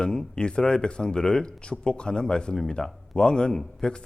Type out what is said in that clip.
이스라엘 백성들을 축복하는 말씀입니다. 왕은